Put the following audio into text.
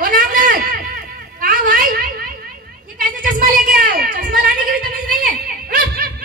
ओ नागराज, कहाँ भाई? ये कैसे चश्मा लेके आओ? चश्मा लाने की भी तमीज नहीं है।